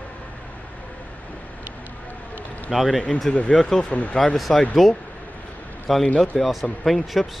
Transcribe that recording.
Now I'm going to enter the vehicle from the driver's side door. Kindly note there are some paint chips.